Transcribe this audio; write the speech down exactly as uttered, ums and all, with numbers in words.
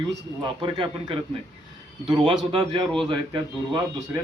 Use वापर काय आपण करत नाही. दुर्वा सुद्धा ज्या रोज आहेत त्या दुर्वा दुसऱ्या.